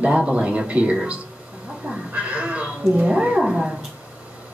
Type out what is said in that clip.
Babbling appears. Yeah.